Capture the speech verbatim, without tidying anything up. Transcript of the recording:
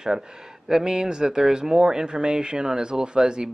That means that there is more information on his little fuzzy.